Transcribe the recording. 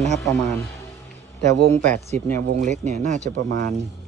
นะครับประมาณ แต่วง 80 เนี่ยวงเล็กเนี่ยน่าจะประมาณ